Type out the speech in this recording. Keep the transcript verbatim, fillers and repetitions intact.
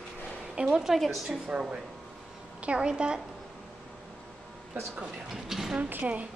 It looked like it's It's too far away. Can't read that? Let's go down. Okay.